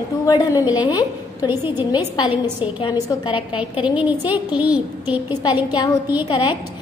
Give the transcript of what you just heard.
To word हमें मिले हैं थोड़ी सी जिनमें स्पेलिंग मिस्टेक है, हम इसको करेक्ट राइट करेंगे। नीचे क्लीप, क्लीप की स्पेलिंग क्या होती है करेक्ट?